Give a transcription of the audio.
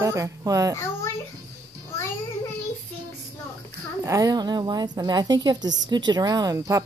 Better. What? I wonder why the many things not coming. I don't know why it's not. I think you have to scooch it around and pop.